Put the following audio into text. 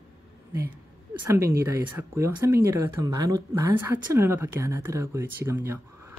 네, 300리라에 샀고요. 300리라 같으면 14,000 얼마밖에 안 하더라고요, 지금요.